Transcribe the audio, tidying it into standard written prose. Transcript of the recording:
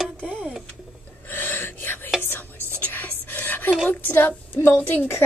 Not dead. Yeah, but he's so much stress. I looked it up. Molting.